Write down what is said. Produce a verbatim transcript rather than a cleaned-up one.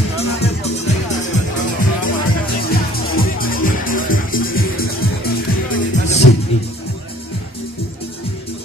Sí.